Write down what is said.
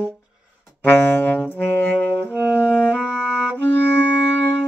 (no speech)